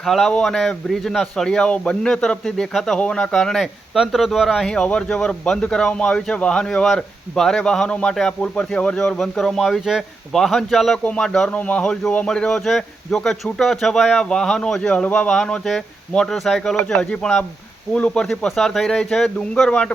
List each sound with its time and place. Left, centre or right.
0.0 s a man's voice: centre
4.6 s a man's voice: centre
11.0 s a man's voice: centre
18.3 s speech: centre